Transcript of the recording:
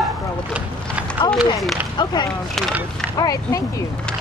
Okay. Okay. All right, thank you.